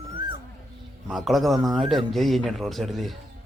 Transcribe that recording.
മക്കളൊക്കെ നന്നായിട്ട് എൻജോയ് ചെയ്യുന്നുണ്ട് റോഡ് സൈഡിൽ.